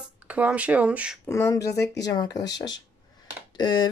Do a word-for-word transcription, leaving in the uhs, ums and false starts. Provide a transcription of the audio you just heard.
Kıvam şey olmuş. Bundan biraz ekleyeceğim arkadaşlar. Ee,